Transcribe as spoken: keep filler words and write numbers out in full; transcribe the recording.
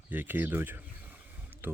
Які йдуть.